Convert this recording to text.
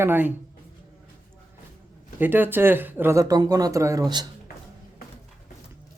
নাই। এটা হচ্ছে রাজা টঙ্কনাথ রায়ের বাসা।